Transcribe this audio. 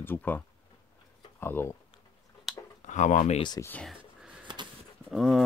Super. Also hammermäßig.